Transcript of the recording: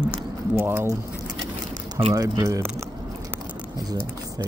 Wild. Hello bird has a.